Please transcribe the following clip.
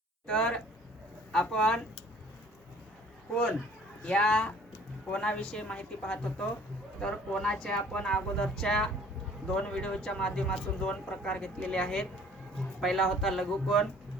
तर आपण कोन या कोनाविषयी माहिती पाहत होतो. तर कोनाचे आपण अगोदरच्या दोन व्हिडिओच्या माध्यमातून दोन प्रकार घेतलेले आहेत. पहिला होता लघुकोन.